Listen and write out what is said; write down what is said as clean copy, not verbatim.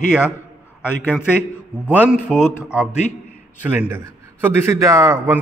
Here, you can say 1/4 of the cylinder. So this is the one.